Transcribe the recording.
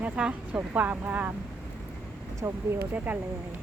นะคะ ชมความงาม ชมวิวด้วยกันเลย